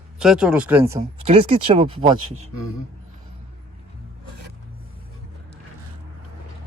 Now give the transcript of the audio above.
Co ja tu rozkręcam? Wtryski trzeba popatrzeć. Mhm.